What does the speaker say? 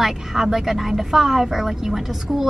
Like had like a 9 to 5 or like you went to school.